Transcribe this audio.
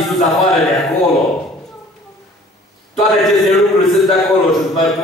Iisus afară de acolo. Toate aceste lucruri sunt acolo și.